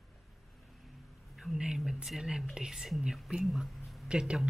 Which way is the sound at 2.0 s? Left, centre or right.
Centre.